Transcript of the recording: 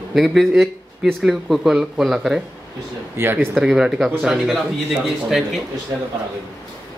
लेकिन प्लीज़ एक पीस के लिए कोई कॉल ना करें। इस तरह की वैरायटी काफ़ी सारी ये देखिए इस टाइप के। इस जगह पर आ गई।